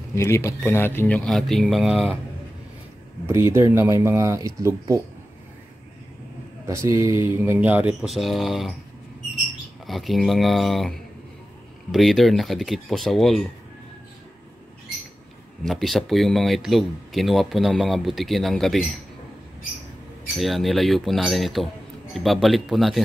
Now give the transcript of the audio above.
Nilipat po natin yung ating mga breeder na may mga itlog po. Kasi yung nangyari po sa aking mga breeder, nakadikit po sa wall. Napisa po yung mga itlog. Kinuha po ng mga butiki ng gabi. Kaya nilayo po natin ito. Ibabalik po natin.